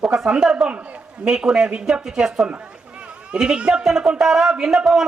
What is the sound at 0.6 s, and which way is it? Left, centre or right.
Speech, right.